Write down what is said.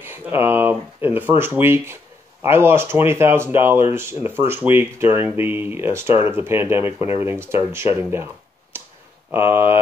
In the first week, I lost $20,000 in the first week during the start of the pandemic when everything started shutting down.